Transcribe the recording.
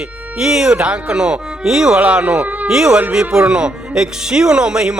ઈ ઢાંકનો, ઈ વળાનો, ઈ વલભીપુરનો એક શિવનો મહિમા.